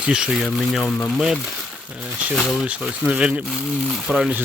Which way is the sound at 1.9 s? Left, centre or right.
Right.